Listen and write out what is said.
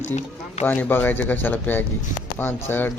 ती पाणी बघायचं कशाला प्यागी पानसट.